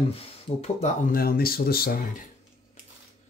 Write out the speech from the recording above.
We'll put that on there on this other side.